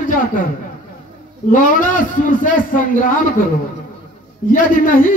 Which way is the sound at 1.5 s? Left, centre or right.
Left.